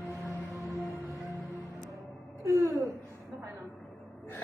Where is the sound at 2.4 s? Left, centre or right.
Right.